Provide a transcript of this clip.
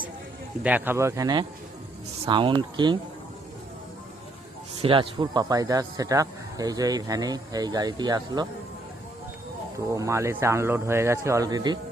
দেখাবো এখানে sound king Sirajpur পাপাইদার set. এই যে এই ভ্যানেই, এই গাড়িতেই আসলো। তো মাল এসে আনলোড হয়ে গেছে অলরেডি।